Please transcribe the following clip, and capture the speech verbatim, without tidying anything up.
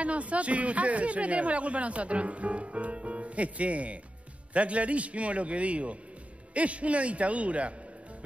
Nosotros. Sí, ustedes, Ah, siempre señora. Tenemos la culpa nosotros. Este, está clarísimo lo que digo. Es una dictadura.